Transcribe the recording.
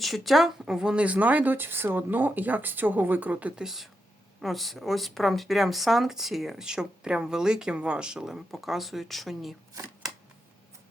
Відчуття, вони знайдуть все одно, як з цього викрутитись. Ось прям санкції, що прям великим важелем показують, що ні.